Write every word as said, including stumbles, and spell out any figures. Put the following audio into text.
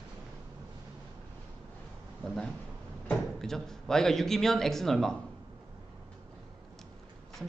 맞나요? 그죠? y가 육이면 x는 얼마?